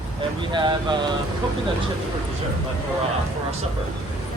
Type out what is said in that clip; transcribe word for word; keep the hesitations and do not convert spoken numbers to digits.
And we have uh, coconut chips for dessert, uh, for, uh, for our supper.